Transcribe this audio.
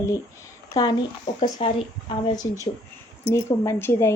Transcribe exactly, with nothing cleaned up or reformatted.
కానీ ఒకసారి ఆలోచించు. నీకు మంచిదై.